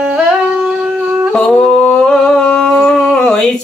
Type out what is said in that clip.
Ôi,